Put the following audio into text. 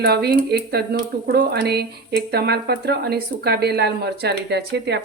લવિંગ, એક તજનો ટુકડો અને એક તમાલપત્ર અને સૂકા બે લાલ મરચાં લીધા છે. તે.